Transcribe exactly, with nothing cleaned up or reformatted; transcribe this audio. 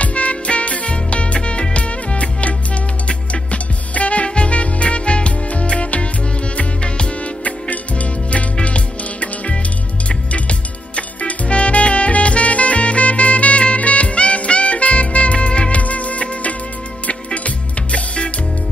(no speech)